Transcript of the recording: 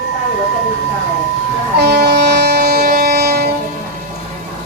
ใต้รถกระดิ่งเก่าสถานีหนองขาม สถานีต่อไปค่ะ